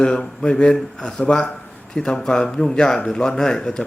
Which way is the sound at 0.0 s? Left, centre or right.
Centre.